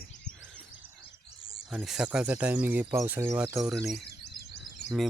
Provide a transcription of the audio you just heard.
आणि सकाळचा टायमिंग आहे, पावसाळी वातावरण आहे. मे.